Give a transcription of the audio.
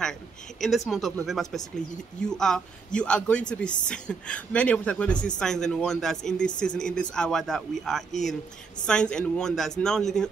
In this month of November specifically, you are going to be, many of us are going to see signs and wonders in this season, in this hour that we are in. Signs and wonders now leading.